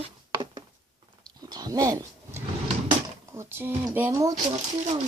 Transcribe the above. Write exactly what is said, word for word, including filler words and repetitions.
그 다음에 뭐지, 메모지가 필요한.